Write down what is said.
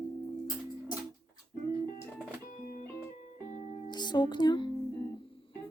Сукня.